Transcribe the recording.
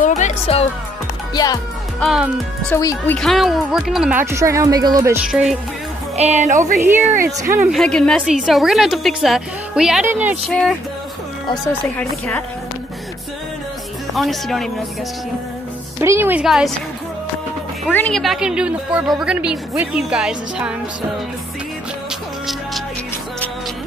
Little bit, so yeah. So we kind of were working on the mattress right now, make it a little bit straight. And over here, it's kind of making messy, so we're gonna have to fix that. We added in a chair. Also, say hi to the cat. I honestly don't even know if you guys can see him. But anyways, guys, we're gonna get back into doing the fort, but we're gonna be with you guys this time, so.